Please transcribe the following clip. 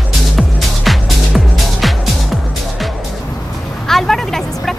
Álvaro, gracias por